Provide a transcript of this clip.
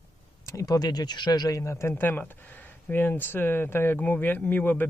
i powiedzieć szerzej na ten temat. Więc tak jak mówię, miło by